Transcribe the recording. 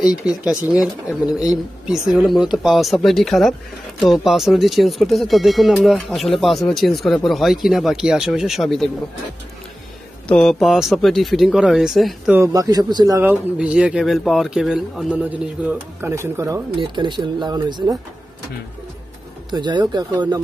এই ক্যাশিংয়ের মানে এই পিসির হলো মূলত পাওয়ার সাপ্লাইটি খারাপ, তো power supply change করতেছে। তো দেখুন আমরা আসলে power supply change করার পর হয় কিনা বা কি আশেপাশে সবই দেখবো। তো পাওয়ার সাপ্লাইটি ফিটিং করা হয়েছে, তো বাকি সব কিছু লাগাও, ভিজিএ কেবল, পাওয়ার কেবল, অন্যান্য জিনিসগুলো কানেকশন করাও, নেট কানেকশন লাগানো হয়েছে না। তো যাই হোক, এখন।